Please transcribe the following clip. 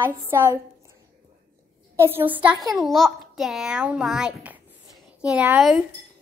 So if you're stuck in lockdown, like, you know,